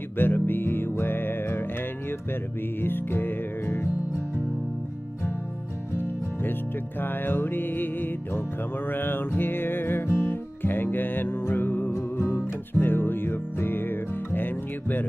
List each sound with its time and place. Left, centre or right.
0.2 s music: left
5.9 s music: left